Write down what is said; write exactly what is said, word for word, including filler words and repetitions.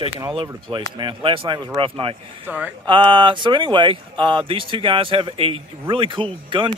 Shaking all over the place, man. Last night was a rough night. It's all right. Uh, so anyway, uh, these two guys have a really cool gun.